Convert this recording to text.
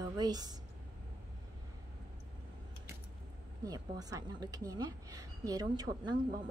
Service នេះពណ៌សាច់ហ្នឹងដូចគ្នាណានិយាយរួមឈុតហ្នឹងបង។